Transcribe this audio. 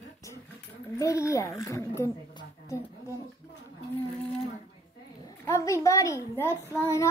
Video. Dun, dun, dun, dun. Everybody, let's line up.